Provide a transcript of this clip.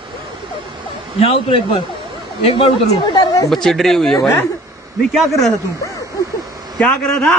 यहाँ उतरो एक बार, एक बार उतरो। बच्ची डरी हुई है भाई। नहीं, क्या कर रहा था तू? क्या कर रहा था?